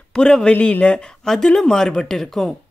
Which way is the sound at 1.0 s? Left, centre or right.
Centre.